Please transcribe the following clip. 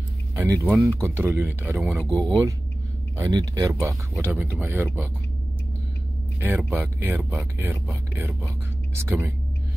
I need one control unit. I don't want to go all. I need airbag. What happened to my airbag? Airbag, airbag, airbag, airbag. It's coming.